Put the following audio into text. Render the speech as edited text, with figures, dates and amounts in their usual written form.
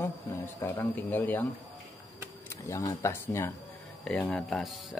Nah, sekarang tinggal yang atasnya, yang atas.